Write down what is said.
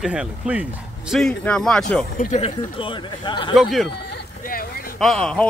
Can handle it, please. See, now Macho. Go get him. Hold.